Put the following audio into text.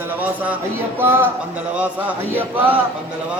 பந்தளவாசா Ayyappa. பந்தளவாசா Ayyappa. பந்தளவாசா.